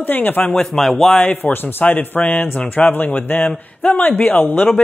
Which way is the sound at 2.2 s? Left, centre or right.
Left.